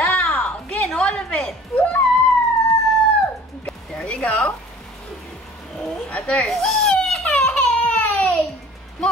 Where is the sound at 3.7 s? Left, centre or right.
Centre.